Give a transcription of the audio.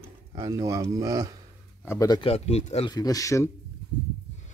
عن نوعا ما عبدكات 100,000 يمشن.